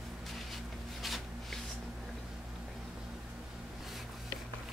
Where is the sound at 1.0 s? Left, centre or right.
Centre.